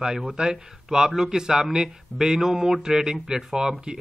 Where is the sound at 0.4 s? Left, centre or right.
Centre.